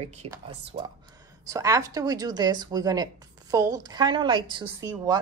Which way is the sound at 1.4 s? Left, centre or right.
Centre.